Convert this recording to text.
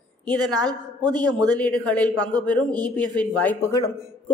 இதனால் புதிய முதலீடுகளில் பங்கு பெறும் EPFஇன் வாய்ப்புகளும்.